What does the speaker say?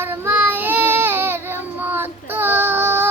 মায়ের মতো।